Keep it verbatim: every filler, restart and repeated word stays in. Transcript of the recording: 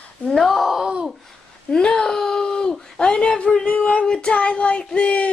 No! No! I never knew I would die like this!